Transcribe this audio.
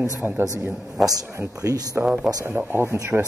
Fantasien. Was ein Priester, was eine Ordensschwester.